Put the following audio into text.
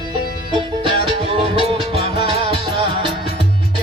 এত পাশা।